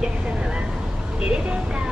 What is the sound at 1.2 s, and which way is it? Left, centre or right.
Vehicle, centre.